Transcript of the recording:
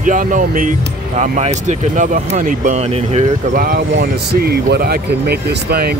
Y'all know me, I might stick another honey bun in here because I want to see what I can make this thing.